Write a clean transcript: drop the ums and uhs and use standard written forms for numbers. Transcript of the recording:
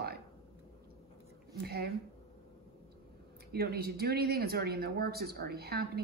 Okay? You don't need to do anything. It's already in the works. It's already happening.